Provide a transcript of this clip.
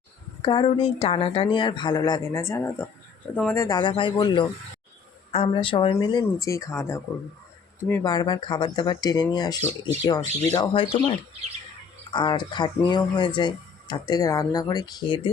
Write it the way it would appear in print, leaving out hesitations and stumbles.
কারণ এই টানাটানি আর ভালো লাগে না, জানো তো। তো তোমাদের দাদাভাই বলল, আমরা সবাই মিলে নিচেই খাওয়া দাওয়া করবো, তুমি বারবার খাবার দাবার টেনে নিয়ে আসো, এতে অসুবিধাও হয় তোমার, আর খাটনিও হয়ে যায়, তার থেকে রান্নাঘরে খেয়ে দিয়ে।